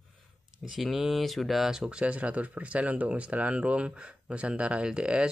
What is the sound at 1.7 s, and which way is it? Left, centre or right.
Speech, centre.